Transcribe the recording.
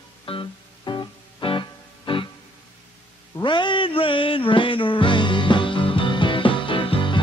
Rain, rain, rain, rain.